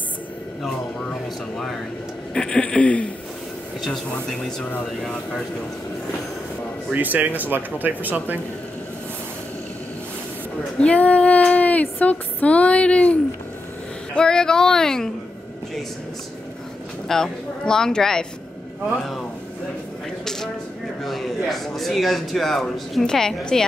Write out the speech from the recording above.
No, we're almost done wiring. It's just one thing leads to another. You know how cars go. Were you saving this electrical tape for something? Yay! So exciting! Where are you going? Jason's. Oh, long drive. No. It really is. I'll see you guys in 2 hours. Okay, see ya.